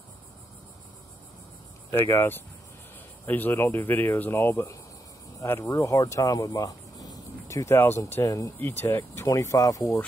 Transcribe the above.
Hey guys, I usually don't do videos and all, but I had a real hard time with my 2010 Etec 25 horse